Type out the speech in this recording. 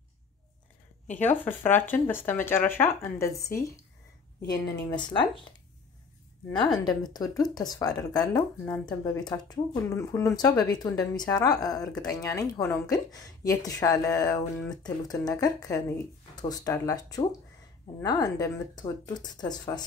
ይሄው ፍርፍራችን በስተመጨረሻ እንደዚህ ይሄንን ይመስላል እና እንደምትወዱት ተስፋ አደርጋለሁ። እናንተም በቤታችሁ፣ ሁሉም ሰው በቤቱ እንደሚሰራ እርግጠኛ ነኝ። ሆኖም ግን የተሻለውን የምትሉትን ነገር ከኔ ትወስዳላችሁ እና እንደምትወዱት ተስፋ።